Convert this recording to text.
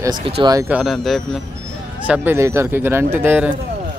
इसकी चुवाई कर रहे हैं, देख लें। 26 लीटर की गारंटी दे रहे हैं।